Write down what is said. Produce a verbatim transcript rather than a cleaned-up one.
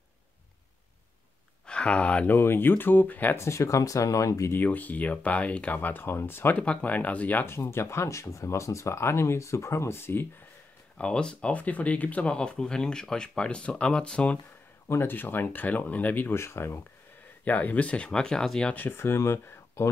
Hallo YouTube, herzlich willkommen zu einem neuen Video hier bei Galvatrons. Heute packen wir einen asiatischen, japanischen Film aus, und zwar Anime Supremacy aus. Auf D V D gibt's aber auch auf Blu-ray, verlinke ich euch beides zu Amazon und natürlich auch einen Trailer und in der Videobeschreibung. Ja, ihr wisst ja, ich mag ja asiatische Filme.